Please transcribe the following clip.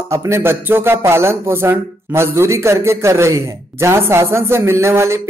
अपने बच्चों का पालन पोषण मजदूरी करके कर रही है, जहां शासन से मिलने वाली।